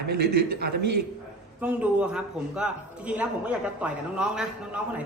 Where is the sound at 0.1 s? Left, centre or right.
Right.